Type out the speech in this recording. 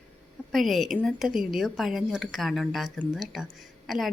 അപ്പോഴേ ഇന്നത്തെ വീഡിയോ പഴഞ്ഞുറുക്കാണ് ഉണ്ടാക്കുന്നത് കേട്ടോ. നല്ല.